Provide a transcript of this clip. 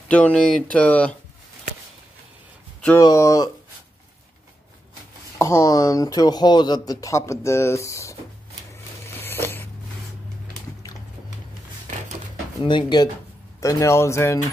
Still need to drill two holes at the top of this and then get the nails in.